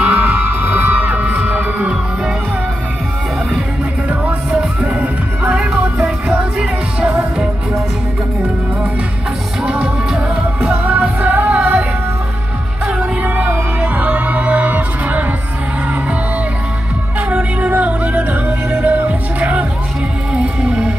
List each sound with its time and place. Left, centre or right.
0.0 s a sound: centre
0.6 s music: right
4.1 s music: right
9.6 s music: centre
13.2 s music: right
17.3 s music: right